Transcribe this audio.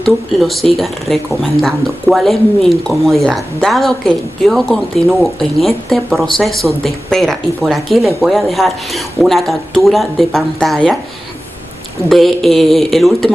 YouTube lo siga recomendando. ¿Cuál es mi incomodidad? Dado que yo continúo en este proceso de espera, y por aquí les voy a dejar una captura de pantalla de el último.